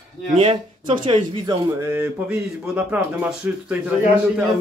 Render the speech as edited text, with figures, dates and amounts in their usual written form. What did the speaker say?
Nie? Co chciałeś widzom powiedzieć, bo naprawdę masz tutaj teraz minutę.